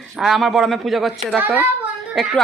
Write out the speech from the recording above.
আর আমার বড় মেয়ে পুজো করছে, দেখো একটু।